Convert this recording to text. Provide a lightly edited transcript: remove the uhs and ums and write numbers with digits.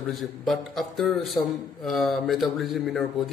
But after some metabolism in our body,